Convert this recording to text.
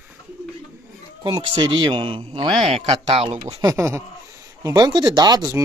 Como que seria um... Não é catálogo. Um banco de dados.